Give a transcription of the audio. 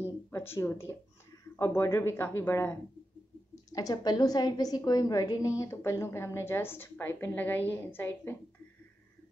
अच्छी होती है और बॉर्डर भी काफ़ी बड़ा है। अच्छा, पल्लू साइड पे इसकी कोई एम्ब्रॉयडरी नहीं है, तो पल्लू पे हमने जस्ट पाइपिंग लगाई है इन साइड पे।